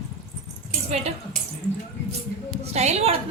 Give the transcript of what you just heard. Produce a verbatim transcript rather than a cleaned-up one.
Kiss పెట్టు. Style కొడుతుంది.